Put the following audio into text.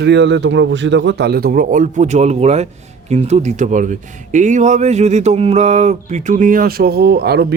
মেটেরিয়ালে তোমরা বসিয়ে থাকো, তাহলে তোমরা অল্প জল গোড়ায় কিন্তু দিতে পারবে। এইভাবে যদি তোমরা পিটুনিয়া সহ আরও।